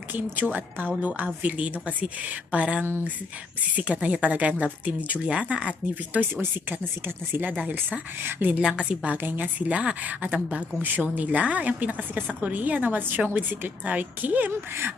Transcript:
Kim Chiu at Paulo Avelino kasi parang sisikat na talaga ang love team ni Juliana at ni Victor, or sikat na sikat na sila dahil sa Linlang kasi bagay nga sila at ang bagong show nila, ang pinakasikat sa Korea na What's Wrong with Secretary Kim.